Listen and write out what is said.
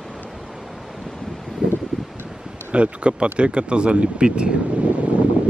Ето тук пътеката за Липити.